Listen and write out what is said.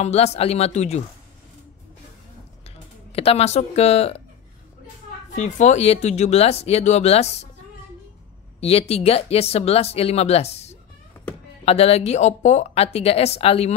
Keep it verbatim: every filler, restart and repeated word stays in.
belas, A lima tujuh. Kita masuk ke Vivo Y tujuh belas, Y dua belas, Y tiga, Y sebelas, Y lima belas. Ada lagi Oppo A tiga S, A lima.